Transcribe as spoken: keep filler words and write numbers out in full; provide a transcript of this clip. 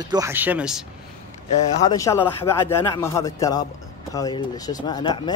لوحة الشمس. آه هذا ان شاء الله راح بعد انعمه هذا التراب، هذا شو اسمه انعمه.